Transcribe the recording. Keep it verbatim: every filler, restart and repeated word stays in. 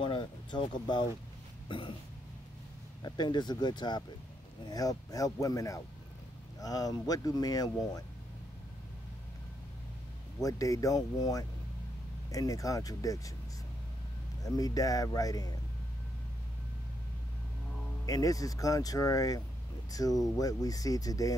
Want to talk about, I think this is a good topic and help help women out. Um, what do men want? What they don't want, and the contradictions. Let me dive right in. And this is contrary to what we see today.